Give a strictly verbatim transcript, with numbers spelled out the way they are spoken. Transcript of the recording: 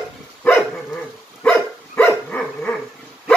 (no speech)